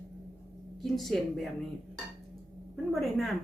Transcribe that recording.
กินเส้นแบบนี้ มันบ่ได้น้ำ